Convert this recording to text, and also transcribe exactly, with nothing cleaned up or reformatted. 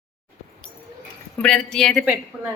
ఇప్పుడైతే టీ అయితే పెట్టుకున్నాను.